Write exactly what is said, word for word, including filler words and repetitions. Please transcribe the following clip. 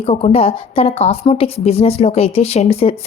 అనుకోకుండా తన కాస్మెటిక్స్ బిజినెస్లోకి అయితే షెండ్.